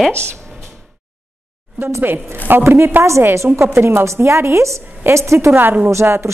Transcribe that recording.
És? Doncs bé, el primer pas és, un cop tenim els diaris, és triturar-los a